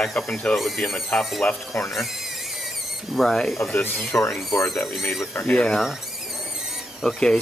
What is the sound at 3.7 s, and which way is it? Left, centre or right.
Speech, left.